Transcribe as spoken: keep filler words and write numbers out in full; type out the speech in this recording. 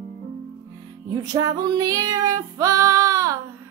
You travel near and far.